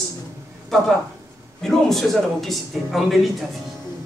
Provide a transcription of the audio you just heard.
Papa, biloko mosusu eza na bokisi te. Embellis ta vie.